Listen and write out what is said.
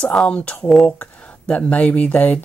Some talk that maybe they'd